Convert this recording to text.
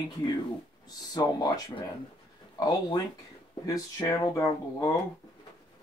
Thank you so much, man. I'll link his channel down below.